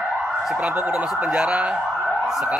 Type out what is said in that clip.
Si perampok udah masuk penjara. Sekarang.